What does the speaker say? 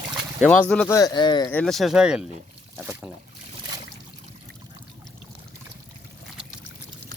এ মাছগুলো তো এলে শেষ হয়ে গেলি এতক্ষণে।